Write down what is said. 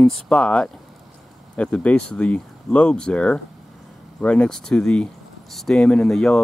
Spot at the base of the lobes there, right next to the stamen and the yellow.